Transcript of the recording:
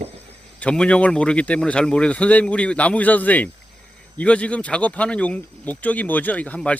전문 용어를 모르기 때문에 잘 모르겠어요. 선생님, 우리 나무의사 선생님, 이거 지금 작업하는 목적이 뭐죠? 이거 한 말.